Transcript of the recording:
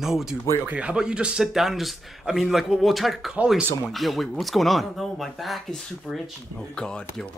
No, dude, wait, okay, how about you just sit down and just, I mean, like, we'll try calling someone. Yo, wait, what's going on? I don't know, my back is super itchy, dude. Oh, God, yo.